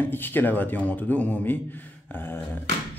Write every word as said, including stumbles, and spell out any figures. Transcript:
ikki kilovat yonyotdi umumiy.